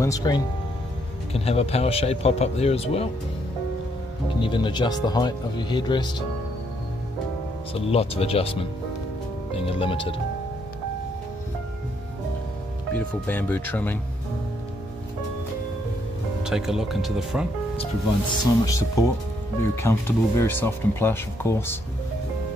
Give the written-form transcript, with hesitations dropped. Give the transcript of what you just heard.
Windscreen. You can have a power shade pop up there as well. You can even adjust the height of your headrest. So lots of adjustment being a limited. Beautiful bamboo trimming. Take a look into the front. This provides so much support. Very comfortable, very soft and plush, of course.